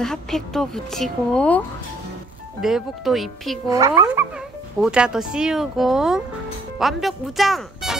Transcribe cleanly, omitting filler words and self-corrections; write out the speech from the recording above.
핫팩도 붙이고 내복도 입히고 모자도 씌우고 완벽 무장!